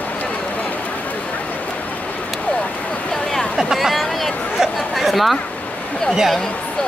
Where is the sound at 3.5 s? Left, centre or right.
Centre.